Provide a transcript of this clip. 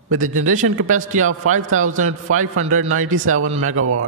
With a generation capacity of 5,597 megawatt.